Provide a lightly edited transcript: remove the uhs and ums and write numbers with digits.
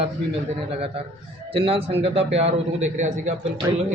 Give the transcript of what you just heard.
وی ملدے نیں لگاتار۔ جنا سنگت دا پیار اودوں دکھ رہیا سیگا بالکل۔